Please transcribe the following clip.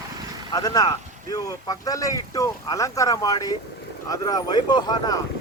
ಅದನ್ನ ನೀವು ಪಕ್ಕದಲ್ಲೇ ಇಟ್ಟು ಅಲಂಕಾರ ಮಾಡಿ ಅದರ ವೈಭವನ.